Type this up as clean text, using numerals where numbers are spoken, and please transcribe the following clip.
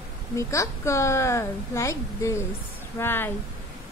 Make a curve like this, right?